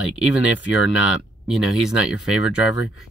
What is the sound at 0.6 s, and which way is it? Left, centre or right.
Speech, left.